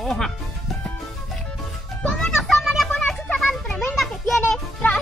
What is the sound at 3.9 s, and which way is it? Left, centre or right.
Children playing, centre.